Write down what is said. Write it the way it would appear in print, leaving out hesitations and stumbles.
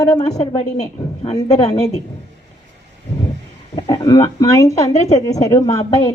Master బడినే అందరూ అనేది. మా ఇంట్లో అందరూ చదివేశారు. మా అబ్బాయి.